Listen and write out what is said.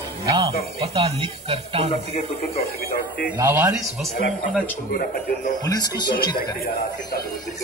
नाम पता लिखकर टांग दें। लावारिस वस्तुओं को न छुएं, पुलिस को सूचित करें।